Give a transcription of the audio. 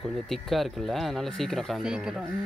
கொஞ்சம் திக்காக இருக்குல்ல, அதனால சீக்கிரம் காஞ்சிரும். சீக்கிரம்.